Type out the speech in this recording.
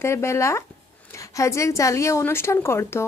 বেলা হেজেক জ্বালিয়ে অনুষ্ঠান করত।